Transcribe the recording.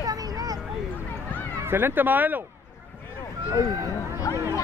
Excelente, Maelo.